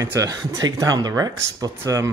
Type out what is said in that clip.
To take down the Rex, but